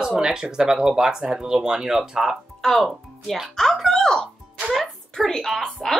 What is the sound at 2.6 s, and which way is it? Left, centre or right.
Speech, centre.